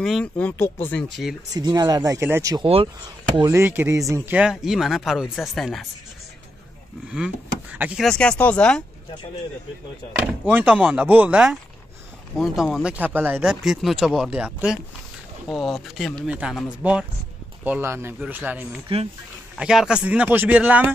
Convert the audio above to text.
2019-yil, сиденья larda akalar чехол, полик, резинка и mana порог состояние si. Aka, краска si toza? Kapalaydi, пятно chasi. O'ng tomonda bo'ldi. O'ng tomonda kapalayda пятно cha bor deyapti. Xo'p, temir metanimiz bor. Pollarni ham ko'rishlaring mumkin. Aka, orqa сиденье qo'shib beriladimi?